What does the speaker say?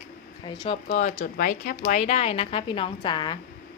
ใครชอบก็จดไว้แคปไว้ได้นะคะ พี่น้องจ๋า